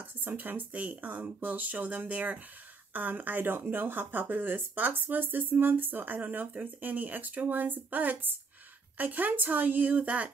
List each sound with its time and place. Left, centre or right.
0.0 s speech: right